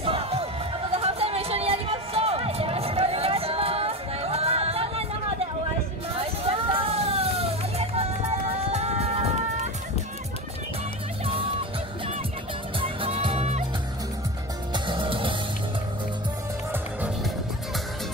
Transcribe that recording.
後でハーフタイム一緒にやりましょう。よろしくお願いします。また場内の方でお会いしましょう。ありがとうございました。